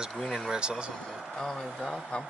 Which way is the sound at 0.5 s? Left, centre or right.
Right.